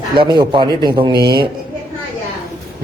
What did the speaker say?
แล้วมีอุปกรณ์นิดนึงตรงนี้ มีเพชรห้าอย่าง